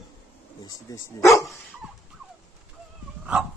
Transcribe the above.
Desce, desce, desce.